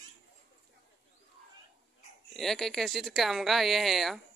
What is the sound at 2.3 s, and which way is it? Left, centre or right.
Speech, centre.